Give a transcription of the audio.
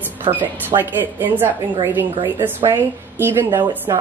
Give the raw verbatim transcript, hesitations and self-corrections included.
It's perfect. Like, it ends up engraving great this way, even though it's not.